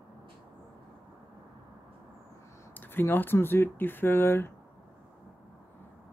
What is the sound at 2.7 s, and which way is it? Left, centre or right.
Speech, left.